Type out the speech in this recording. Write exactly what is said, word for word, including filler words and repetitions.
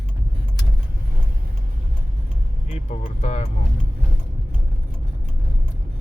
І повертаємо.